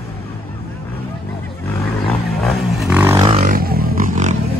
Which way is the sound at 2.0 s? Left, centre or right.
Centre.